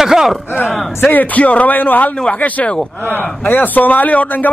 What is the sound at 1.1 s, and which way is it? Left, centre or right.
A man's voice, left.